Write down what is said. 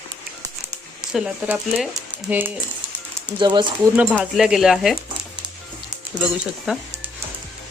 चला तर आपले हे जवस पूर्ण भाजल्या गेलं आहे, बघू शकता.